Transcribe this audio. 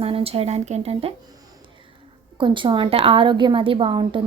స్నానం చేయడానికి ఏంటంటే కొంచెం అంటే ఆరోగ్యం అది బాగుంటుంది.